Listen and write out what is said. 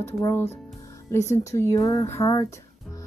World. Listen to your heart.